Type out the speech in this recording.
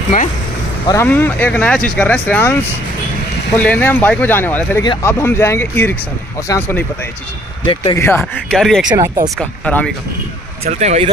मैं और हम एक नया चीज़ कर रहे हैं, श्रेयांश को लेने हम बाइक में जाने वाले थे, लेकिन अब हम जाएंगे ई रिक्शा में और श्रेयांश को नहीं पता ये चीज़। देखते हैं क्या क्या रिएक्शन आता है उसका हरामी का। चलते हैं भाई।